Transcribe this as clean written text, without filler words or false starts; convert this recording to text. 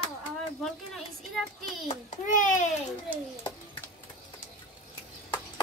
Our volcano is erupting. Hooray! Hooray.